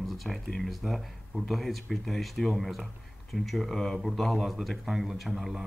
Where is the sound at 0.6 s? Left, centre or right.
Centre.